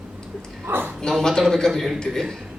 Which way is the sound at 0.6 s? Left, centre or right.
Right.